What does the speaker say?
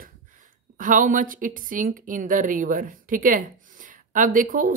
How much it sink in the river. ठीक है, अब देखो।